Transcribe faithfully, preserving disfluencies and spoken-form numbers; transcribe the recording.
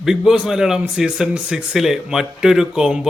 Big boss Malayalam season സിക്സിലെ മറ്റൊരു combo.